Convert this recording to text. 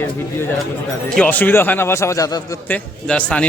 Video যারা করছে তাদের। কি অসুবিধা হয় না বা সবাই যাতায়াত করতে, যারা স্থানীয়?